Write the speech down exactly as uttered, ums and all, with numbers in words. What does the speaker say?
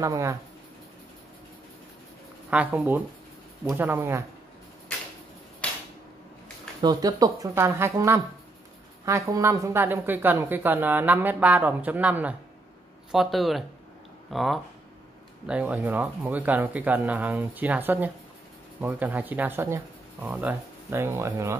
năm mươi ngàn. hai không bốn bốn trăm năm mươi ngàn. Rồi tiếp tục chúng ta là hai không năm. hai không năm chúng ta đem cây cần, một cây cần năm mét ba đòn một chấm năm này, Forter này. Đó. Đây ngoại hình của nó, một cái cần, một cây cần là hàng China xuất nhé. Một cái cần hàng China xuất nhé. Đó, đây, đây ngoại hình của nó.